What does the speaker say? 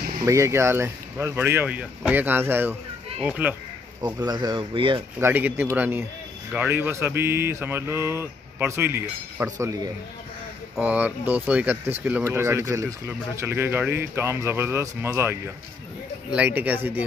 भैया क्या हाल है? बस बढ़िया भैया। भैया कहाँ से आए हो? ओखला। ओखला से आए हो। भैया गाड़ी कितनी पुरानी है? गाड़ी बस अभी समझ लो परसों ही ली है। परसों ली है। और 231 किलोमीटर गाड़ी चली। 231 किलोमीटर चल गई गाड़ी, काम ज़बरदस्त, मज़ा आ गया। लाइटें कैसी दी?